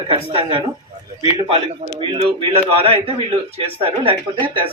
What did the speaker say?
ఖచ్చితంగాను వీళ్ళ ద్వారా అయితే వీళ్ళు చేస్తారు, లేకపోతే.